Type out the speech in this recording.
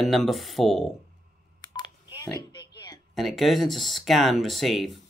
Number 4. And it goes into scan receive.